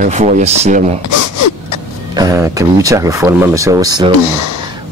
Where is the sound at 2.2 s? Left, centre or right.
Centre.